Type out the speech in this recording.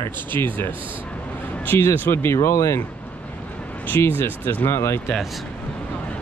It's Jesus. Jesus would be rolling. Jesus does not like that.